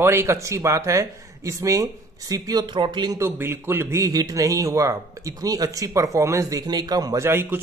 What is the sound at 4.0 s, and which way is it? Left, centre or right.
A man's voice, right.